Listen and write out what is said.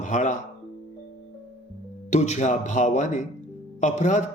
भाळा. तुझ्या भावाने अपराध.